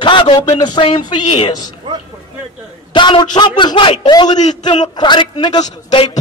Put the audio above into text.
Chicago been the same for years. Donald Trump was right. All of these Democratic niggas, they